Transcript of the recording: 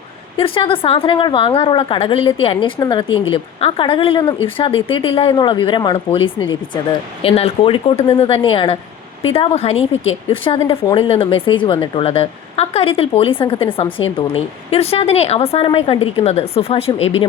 ഇർഷാദ് സാധനങ്ങൾ വാങ്ങാറുള്ള കടകളിലെത്തി അന്വേഷണം നടത്തിയെങ്കിലും ആ കടകളിലൊന്നും ഇർഷാദ് എത്തിയിട്ടില്ല എന്നുള്ള വിവരമാണ് പോലീസിന് ലഭിച്ചത്. എന്നാൽ കോഴിക്കോട്ട് നിന്ന് തന്നെയാണ് പിതാവ് ഹനീഫയ്ക്ക് ഇർഷാദിന്റെ ഫോണിൽ നിന്ന് മെസ്സേജ് വന്നിട്ടുള്ളത്. അക്കാര്യത്തിൽ പോലീസ് സംഘത്തിന് സംശയം തോന്നി. ഇർഷാദിനെ അവസാനമായി കണ്ടിരിക്കുന്നത് സുഭാഷും എബിനും.